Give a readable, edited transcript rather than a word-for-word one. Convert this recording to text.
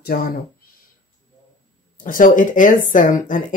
Done. So it is an